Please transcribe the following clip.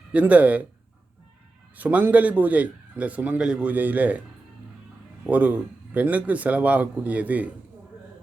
இந்த சுமங்கலி பூஜை, இந்த சுமங்கலி பூஜையில் ஒரு பெண்ணுக்கு செலவாகக்கூடியது.